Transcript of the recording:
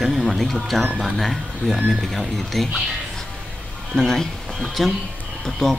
ចឹងខ្ញុំអានេះលុបចោលក៏បានដែរវាអត់មានប្រយោជន៍អីទេហ្នឹងហើយអញ្ចឹងបន្ទាប់។